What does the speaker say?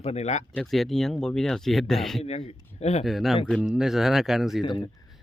เพิ่นนี่ละ จักสิเฮ็ดอิหยังบ่มีแนวสิเฮ็ดได้ มีหยัง เออน้ำขึ้นในสถานการณ์จังซี่ต้อง